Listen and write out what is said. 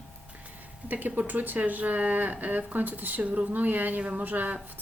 Takie poczucie, że w końcu coś się wyrównuje, nie wiem, może w